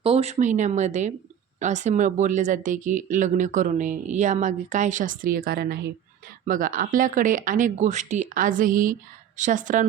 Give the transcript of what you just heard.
पौष महिन्यामध्ये असे बोलले जाते की लग्न करू नये, यामागे काय शास्त्रीय कारण आहे? बघा, आपल्याकडे अनेक गोष्टी आजही शास्त्रानुसार.